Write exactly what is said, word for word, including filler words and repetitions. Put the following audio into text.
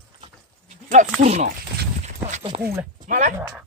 Nó sur nó. Tông cu này. Mà lấy.